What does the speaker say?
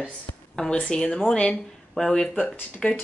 And we'll see you in the morning where we have booked to go to